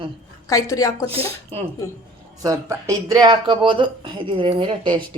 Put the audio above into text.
ಕಾಯಿ ತುರಿ ಹಾಕ್ಕೋತೀರಾ? ಹ್ಞೂ, ಸ್ವಲ್ಪ ಇದ್ದರೆ ಹಾಕೋಬೋದು, ಇದಿದ್ರೆ ಏನಿಲ್ಲ ಟೇಸ್ಟ್.